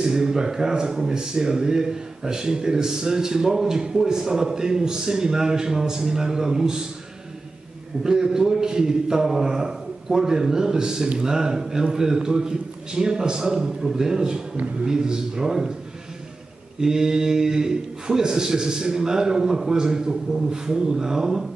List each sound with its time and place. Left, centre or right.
0.0 s speech: centre
8.0 s speech: centre
16.8 s speech: centre